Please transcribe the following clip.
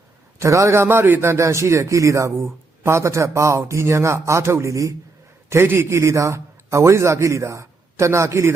ဒကာဒကာမတွေတန်တန်ရှိတဲ့ကိလေသာကိုပါသထက်ပါအောင်ဒီဉာဏ်ကအားထုတ်လေလေဒိဋ္ဌိကိလေသာအဝိဇ္ဇာကိလေသာတဏှာကိလေ။